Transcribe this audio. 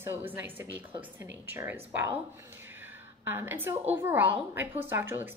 So it was nice to be close to nature as well. And so overall, my postdoctoral